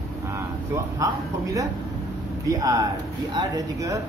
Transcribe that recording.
Ha, so how formula? VR. VR dan juga.